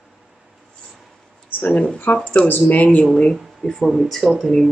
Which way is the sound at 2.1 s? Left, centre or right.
Left.